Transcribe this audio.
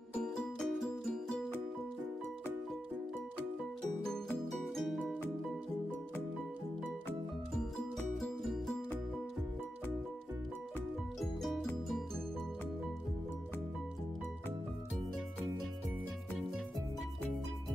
(no speech)